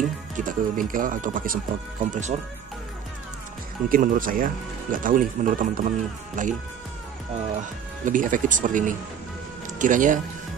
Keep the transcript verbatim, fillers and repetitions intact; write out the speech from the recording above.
Kita ke bengkel atau pakai semprot kompresor. Mungkin menurut saya, nggak tahu nih menurut teman-teman lain, uh, lebih efektif seperti ini. Kiranya.